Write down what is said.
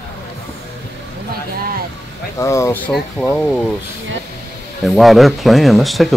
Oh my God. Oh, so close. And while they're playing, let's take a